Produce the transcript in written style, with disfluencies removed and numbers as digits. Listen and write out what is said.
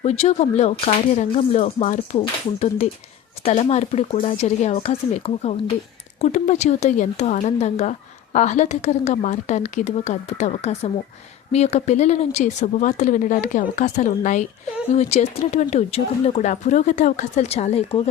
ఉద్యోగంలో కార్యరంగంలో మార్పు ఉంటుంది. స్థల మార్పిడి కూడా జరిగే అవకాశం ఎక్కువగా ఉంది. కుటుంబ జీవితం ఎంతో ఆనందంగా ఆహ్లాదకరంగా మారటానికి ఇది ఒక అద్భుత అవకాశము. మీ యొక్క పిల్లల నుంచి శుభవార్తలు వినడానికి అవకాశాలు ఉన్నాయి. మేము చేస్తున్నటువంటి ఉద్యోగంలో కూడా పురోగతి అవకాశాలు చాలా ఎక్కువగా.